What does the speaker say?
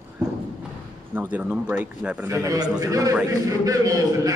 Nos dieron un break, ya prendieron la luz, nos dieron un break.